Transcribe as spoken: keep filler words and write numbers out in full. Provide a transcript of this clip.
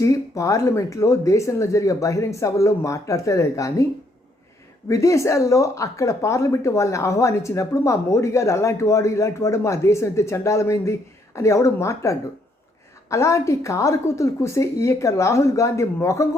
పార్లమెంట్లో, దేశంలో జరిగే బహిరంగ సభల్లో మాట్లాడతారే కానీ విదేశాల్లో అక్కడ పార్లమెంటు వాళ్ళని ఆహ్వానించినప్పుడు మా మోడీ గారు అలాంటి వాడు, ఇలాంటి వాడు, మా దేశం అయితే చండాలమైంది అని ఎవడు మాట్లాడు. అలాంటి కారుకూతులు కూసే ఈ యొక్క రాహుల్ గాంధీ ముఖం.